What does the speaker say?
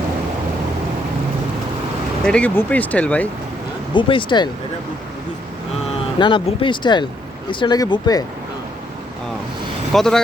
এটা কি buffet style ভাই? Buffet style? না না, বুফে স্টাইল। স্টাইলটা কি বুফে? কত টাকা?